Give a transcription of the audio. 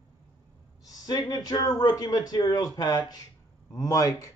Signature rookie materials patch, Mike